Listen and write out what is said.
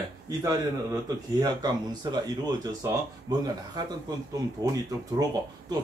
이달에는 어떤 계약과 문서가 이루어져서 뭔가 나가던 좀 돈이 좀 들어오고 또.